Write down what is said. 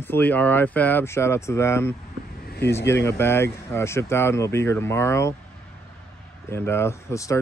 Hopefully RiFab, shout out to them. He's getting a bag shipped out and it'll be here tomorrow. And let's start